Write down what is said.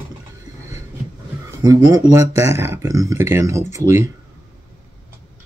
We won't let that happen again, hopefully.